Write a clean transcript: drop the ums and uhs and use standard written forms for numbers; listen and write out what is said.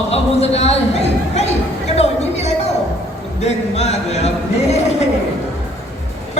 เอาคุณสกาย เฮ้ยเฮ้ยกระโดดอย่างนี้มีอะไรเปล่า มันเด้งมากเลยครับ นี่